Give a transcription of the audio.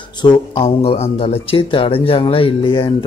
So அவங்க அந்த லட்சியத்தை அடைஞ்சாங்களா இல்லையா என்ற.